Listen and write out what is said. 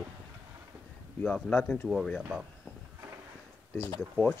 You have nothing to worry about. This is the porch.